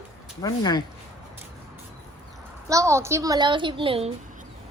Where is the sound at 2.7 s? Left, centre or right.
Centre.